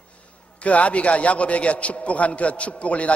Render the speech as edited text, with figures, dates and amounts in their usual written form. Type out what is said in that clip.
그 아비가 야곱에게 축복한 그 축복을 인하여.